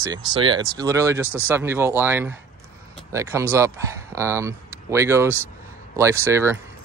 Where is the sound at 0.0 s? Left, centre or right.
Centre.